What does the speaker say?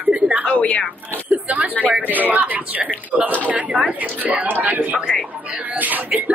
Oh yeah. So much work for one picture. Okay.